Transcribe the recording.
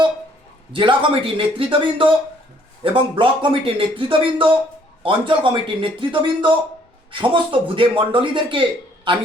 জেলা কমিটির নেতৃত্ববৃন্দ এবং ব্লক কমিটির নেতৃত্ববৃন্দ, অঞ্চল কমিটির নেতৃত্ববৃন্দ, সমস্ত ভূদেব মণ্ডলীদেরকে আমি।